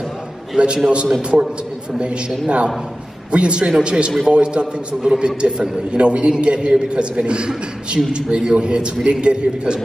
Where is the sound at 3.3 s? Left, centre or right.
Right.